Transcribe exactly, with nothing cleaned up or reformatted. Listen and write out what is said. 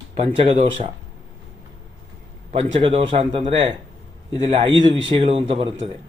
ಪಂಚಕ ದೋಷ. ಪಂಚಕ ದೋಷ ಅಂತಂದರೆ ಇದರಲ್ಲಿ ಐದು ವಿಷಯಗಳು ಅಂತ ಬರುತ್ತದೆ.